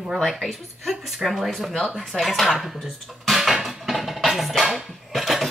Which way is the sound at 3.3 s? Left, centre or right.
Centre.